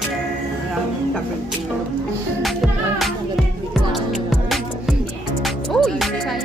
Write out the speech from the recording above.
Uy!